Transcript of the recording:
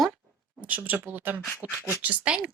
Щоб вже було там в кутку чистенько.